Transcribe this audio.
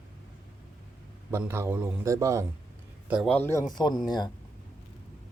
บรรเทาลงได้บ้าง แต่ว่าเรื่องส้นเนี่ย